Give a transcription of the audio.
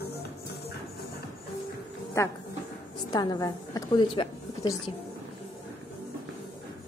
Так, становая. Откуда у тебя? Подожди.